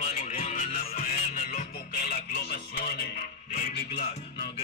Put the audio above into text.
21 en la FN, loco que la Glock suene. Baby Glock, no.